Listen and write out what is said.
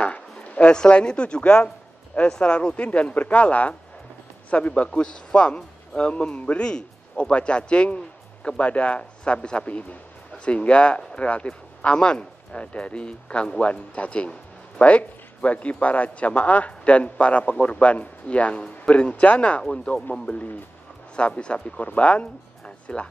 Selain itu juga secara rutin dan berkala Sapi Bagus Farm memberi obat cacing kepada sapi-sapi ini sehingga relatif aman dari gangguan cacing. Baik bagi para jamaah dan para pengorban yang berencana untuk membeli sapi-sapi korban, silahkan.